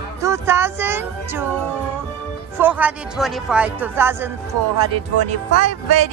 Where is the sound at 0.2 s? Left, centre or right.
Centre.